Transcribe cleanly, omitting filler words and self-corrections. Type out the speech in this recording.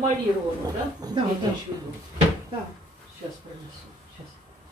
Эмалированную, да? Да. Имеешь в виду? Да. Сейчас принесу. Сейчас.